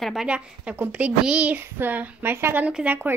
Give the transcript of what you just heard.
Trabalhar, tá com preguiça. Mas se ela não quiser acordar.